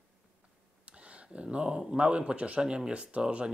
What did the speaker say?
No, małym pocieszeniem jest to, że